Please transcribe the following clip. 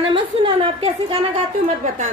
मत सुनाना, आप कैसे गाना गाते हो मत बताना।